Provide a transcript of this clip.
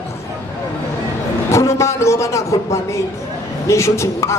Khulumani ngoba nakho nibaningi, nisho ukuthi.